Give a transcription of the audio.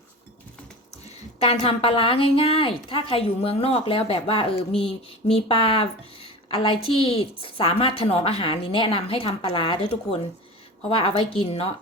การทำปลาร้าง่ายๆ ถ้าใครอยู่เมืองนอกแล้วแบบว่ามีปลา อะไรที่สามารถถนอมอาหารนี่แนะนำให้ทำปลาร้าด้วยทุกคน เพราะว่าเอาไว้กินเนาะ